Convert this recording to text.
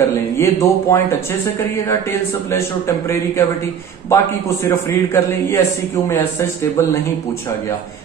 कर लें। ये दो पॉइंट अच्छे से करिएगा, टेल स्प्लैश और टेम्परेरी कैविटी, बाकी को सिर्फ रीड कर लें। ये एससीक्यू में एज टेबल नहीं पूछा गया।